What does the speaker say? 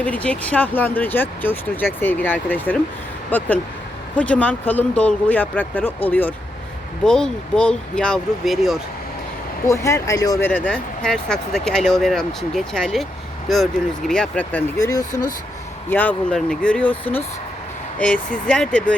Çevirecek, şahlandıracak, coşturacak sevgili arkadaşlarım. Bakın kocaman kalın dolgulu yaprakları oluyor. Bol bol yavru veriyor. Bu her aloe vera'da, her saksıdaki aloe veram için geçerli. Gördüğünüz gibi yapraklarını görüyorsunuz. Yavrularını görüyorsunuz. Sizler de böyle.